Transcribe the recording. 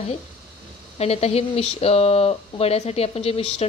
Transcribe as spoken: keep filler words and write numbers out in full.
आहे. आणि आता हे मिश वड्यासाठी आपण जे मिश्रण.